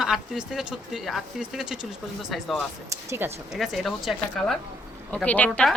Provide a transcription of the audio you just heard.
38 থেকে 36, 38 থেকে 46 পর্যন্ত সাইজ দেওয়া আছে। ঠিক আছে। ঠিক আছে, এটা হচ্ছে একটা কালার। ওকে, এটা একটা।